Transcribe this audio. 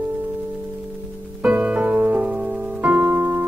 (no speech)